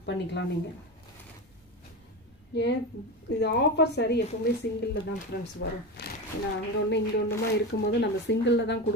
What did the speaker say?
பண்ணிக்கலாம் நீங்கள். ஏன் இது ஆஃபர் சாரி எப்போவுமே சிங்கிளில் தான் ஃப்ரெண்ட்ஸ் வரும். ஏன்னா அங்கே ஒன்று இங்கே ஒன்றுமா இருக்கும்போது நம்ம சிங்கிளில் தான்.